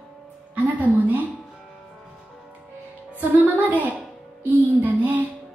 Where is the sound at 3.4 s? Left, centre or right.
Right.